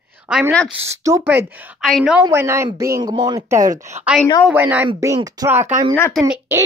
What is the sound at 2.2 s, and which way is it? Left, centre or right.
A woman's voice, centre.